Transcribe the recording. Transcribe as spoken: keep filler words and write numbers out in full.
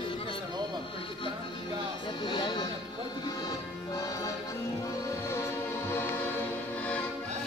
Questa roba, perché tanti gas.